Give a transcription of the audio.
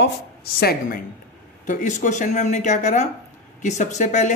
Of segment. तो इस question में हमने क्या करा कि सबसे पहले